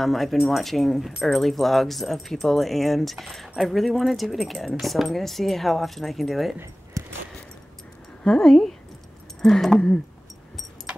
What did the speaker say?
I've been watching early vlogs of people and I really want to do it again. So I'm going to see how often I can do it. Hi.